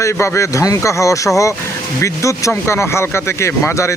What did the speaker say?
ভাবে দমকা হাওয়া সহ বিদ্যুৎ চমকানো হালকা থেকে মাঝারি।